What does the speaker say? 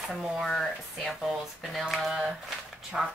Some more samples, vanilla, chocolate.